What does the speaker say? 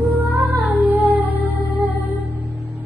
Who I am.